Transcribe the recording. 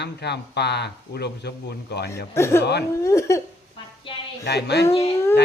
ำท่าปลาอุดมสมบูรณ์ก่อนอย่าเพิ่งร้อน ปัจจัย ได้ไหม ได้